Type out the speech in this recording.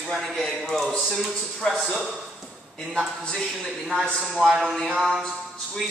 Renegade rows, similar to press up, in that position that you're nice and wide on the arms, squeeze.